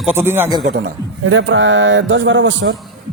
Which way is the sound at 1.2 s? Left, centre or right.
Right.